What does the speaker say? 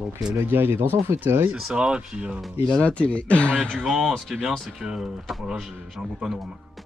Donc le gars, il est dans son fauteuil. C'est ça, et puis il a la télé. Quand il y a du vent, ce qui est bien, c'est que voilà, j'ai un beau panorama.